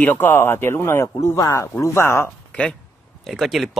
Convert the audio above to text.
Rau koj hais tias lub no yog kuv lub vaj, kuv lub vaj os, ok. Es koj cia li pom.